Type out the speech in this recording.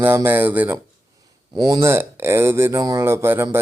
ഏകദിനം. 3 ഏകദിനമുള്ള പരമ്പര.